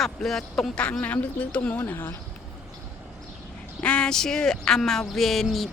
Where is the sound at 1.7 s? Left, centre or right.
Left.